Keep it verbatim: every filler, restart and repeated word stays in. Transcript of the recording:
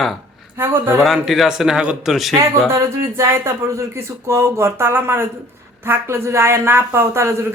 হ্যাঁ গো। এবার আন্টিরা আছে না, হ্যাঁ করতেন শিখবা। হ্যাঁ গো, ধরে যদি যায়, তারপরে যদি কিছু কও, ঘর তালা মারে থাকলে যদি আয়া না পাও, তাহলে যদি।